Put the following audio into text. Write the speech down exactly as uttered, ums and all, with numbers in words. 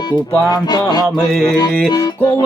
Окупантами. Коли